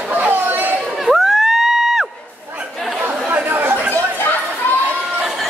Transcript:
Woo!